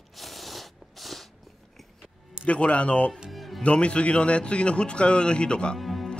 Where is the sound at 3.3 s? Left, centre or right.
Centre.